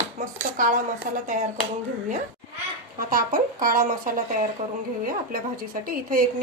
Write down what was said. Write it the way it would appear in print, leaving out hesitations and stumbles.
मस्त काळा मसाला तयार करून घेऊया. आता आपण काळा मसाला तयार करून घेऊया आपल्या भाजीसाठी. इथं एक.